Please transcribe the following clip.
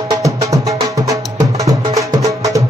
(no speech)